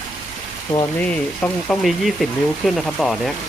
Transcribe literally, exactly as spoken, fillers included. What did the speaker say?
ตัวนี้ต้องต้องมี ยี่สิบ นิ้วขึ้นนะครับบ่อเนี้ย